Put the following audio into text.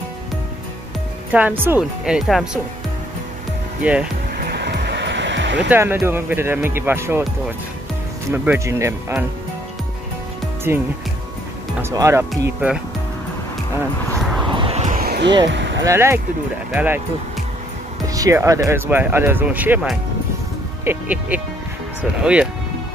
time soon, anytime soon. Yeah. Every time I do my video, I give a shout out to my brethren them and thing and some other people. And yeah, and I like to do that. I like to share others while others don't share mine. So now yeah.